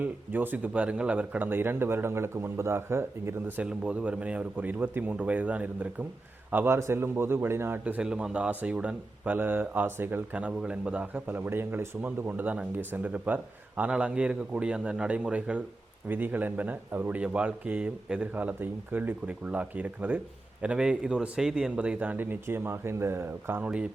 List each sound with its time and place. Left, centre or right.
0.0 s a man's voice: right
8.0 s a man's voice: centre; by 23.6 s right
23.6 s a man's voice: centre